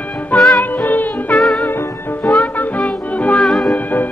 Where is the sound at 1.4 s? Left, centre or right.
Centre.